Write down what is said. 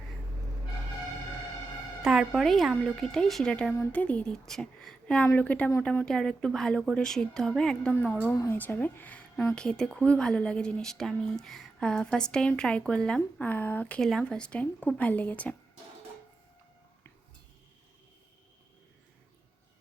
তারপরে এই আমলকিটাই শিরাটার মধ্যে দিয়ে দিচ্ছে। আমলকিটা মোটামুটি আরও একটু ভালো করে সিদ্ধ হবে, একদম নরম হয়ে যাবে। খেতে খুবই ভালো লাগে জিনিসটা। আমি first time try করলাম, খেলাম ফার্স্ট টাইম, খুব ভালো লেগেছে।